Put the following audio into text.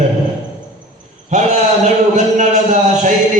ಹಳ ನಡುಗನ್ನಡದ ಶೈಲಿ.